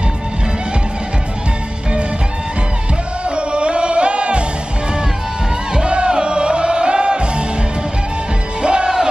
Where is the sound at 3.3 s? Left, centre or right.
Right.